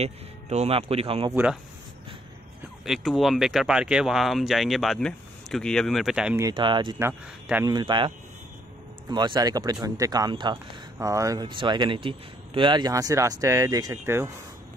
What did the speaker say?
तो मैं आपको दिखाऊंगा पूरा। एक तो वो अम्बेडकर पार्क है, वहाँ हम जाएंगे बाद में, क्योंकि अभी मेरे पे टाइम नहीं था, आज इतना टाइम नहीं मिल पाया। बहुत सारे कपड़े धोने थे, काम था और घर की सफाई करनी थी। तो यार यहाँ से रास्ता है, देख सकते हो।